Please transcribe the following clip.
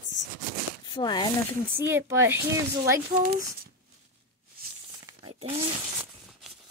It's flat. I don't know if you can see it, but here's the leg poles. Right there.